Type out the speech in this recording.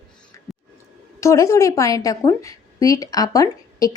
थोडे थोडे पाणी टाकून पीठ आपण.